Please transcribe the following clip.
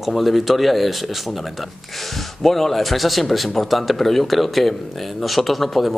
Como el de Vitoria es fundamental. Bueno, la defensa siempre es importante, pero yo creo que nosotros no podemos.